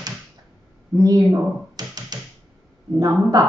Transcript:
Numeral. Number.